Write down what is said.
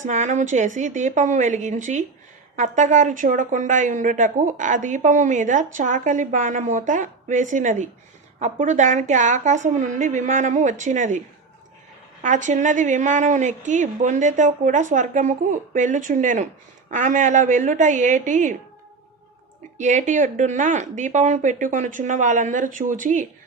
స్నానము చేసి దీపము వెలిగించి అత్తగారు చూడకుండా యుండుటకు ఆ దీపము మీద చాకలి బాణమూత వేసినది. అప్పుడు దానికి ఆకాశము నుండి విమానము వచ్చినది. ఆ చిన్నది విమానము నెక్కి బొందెతో కూడా స్వర్గముకు వెళ్ళుచుండెను. ఆమె అలా వెళ్ళుట ఏటి ఒడ్డున దీపములు పెట్టుకొనుచున్న వాళ్ళందరూ చూచి.